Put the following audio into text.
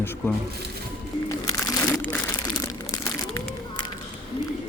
Знижкою.